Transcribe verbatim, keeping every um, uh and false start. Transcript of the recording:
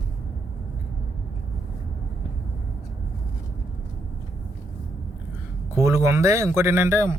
కూల్గా ఉంది. ఇంకోటి ఏంటంటే.